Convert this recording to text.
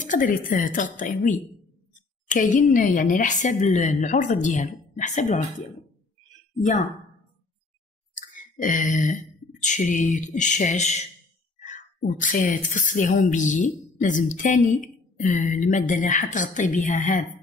تقدري تغطي، oui كاين يعني على حساب العرض ديالو، على حساب العرض ديالو. يا تشري الشاش وتفصليهم biais، لازم تاني المادة اللي راح تغطي بها هذا.